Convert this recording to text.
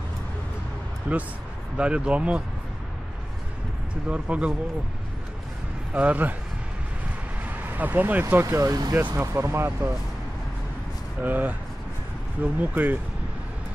Plius dar įdomu, tai dabar pagalvojau, ar aplamai tokio ilgesnio formato filmukai.